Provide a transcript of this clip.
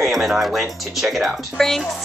Miriam and I went to check it out. Frank's.